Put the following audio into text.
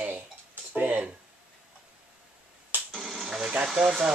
Spin. And we got those.